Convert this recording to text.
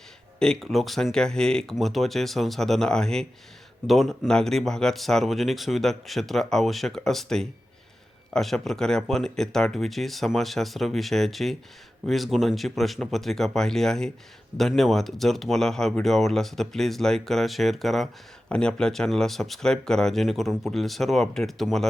1. लोकसंख्या हे एक महत्त्वाचे संसाधन आहे. 2. नागरी भागात सार्वजनिक सुविधा क्षेत्र आवश्यक असते. अशा प्रकारे आपण इयत्ता आठवीची समाजशास्त्र विषयाची 20 गुणांची प्रश्नपत्रिका पाहिली आहे. धन्यवाद. जर तुम्हाला हा व्हिडिओ आवडला असेल तर प्लीज लाईक करा, शेअर करा आणि आपल्या चॅनलला सबस्क्राईब करा, जेणेकरून पुढील सर्व अपडेट तुम्हाला.